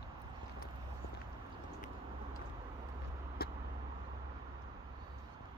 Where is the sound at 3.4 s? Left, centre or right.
Left.